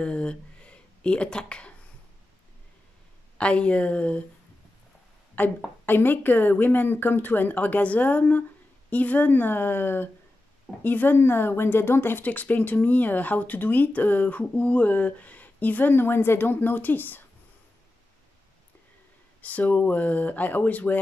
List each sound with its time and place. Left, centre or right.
0.0 s speech: left
3.3 s speech: left
5.4 s speech: left
12.3 s speech: left
19.4 s speech: left